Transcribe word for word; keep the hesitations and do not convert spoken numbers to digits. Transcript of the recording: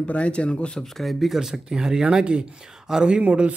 पर आए, चैनल को सब्सक्राइब भी कर सकते हैं। हरियाणा के आरोही मॉडल।